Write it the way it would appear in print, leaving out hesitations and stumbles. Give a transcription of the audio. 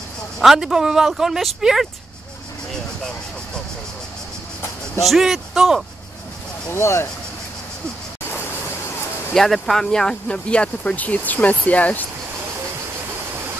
Andi po më mallkon me shpirt? Zhytu! Vëllai. Ja dhe pamja në vija të përgjithshme si është.